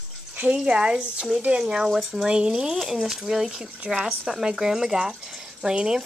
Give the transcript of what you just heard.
Hey guys, it's me Danielle with Lainey in this really cute dress that my grandma got Lainey.